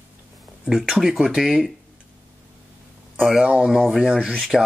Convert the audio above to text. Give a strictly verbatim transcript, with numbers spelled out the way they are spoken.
De tous les côtés. Voilà, on en vient jusqu'à